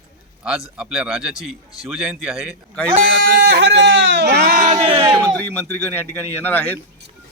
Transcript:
आज आपल्या राजाची शिवजयंती आहे. काही वेळातच या ठिकाणी मुख्यमंत्री, उपमुख्यमंत्री, मंत्रीगण या ठिकाणी येणार आहेत.